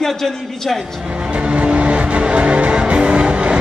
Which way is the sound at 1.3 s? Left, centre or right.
Right.